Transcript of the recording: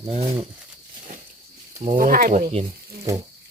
นั่ง โม้ปวกกินโต